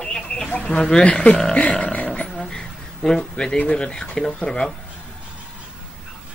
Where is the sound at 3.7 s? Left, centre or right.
Centre.